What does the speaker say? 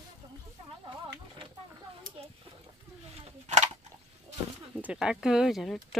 Thì cá cơ chả nó.